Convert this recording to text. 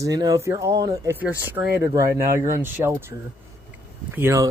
You know, if you're stranded right now, you're in shelter. You know,